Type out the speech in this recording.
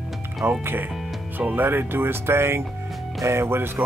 Okay, so let it do its thing, and what it's going